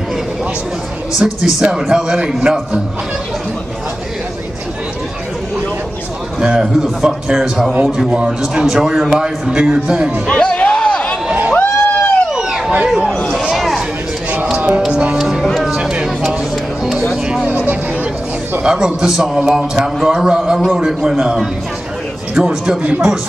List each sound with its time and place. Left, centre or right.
1.2 s a man's voice: centre
6.4 s a man's voice: centre
10.2 s music: centre
11.5 s a sound: left
12.4 s a sound: centre
14.9 s a man's voice: right
15.8 s music: centre
17.5 s a sound: right
18.6 s a man's voice: centre